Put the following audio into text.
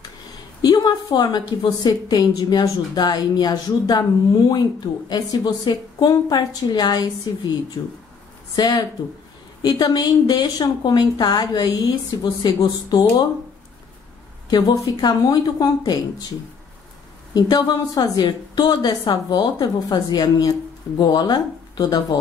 E uma forma que você tem de me ajudar e me ajuda muito é se você compartilhar esse vídeo, certo? E também deixa um comentário aí se você gostou, que eu vou ficar muito contente. Então, vamos fazer toda essa volta, eu vou fazer a minha gola, toda a volta.